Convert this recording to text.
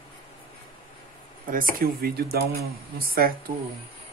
Parece que o vídeo dá um certo.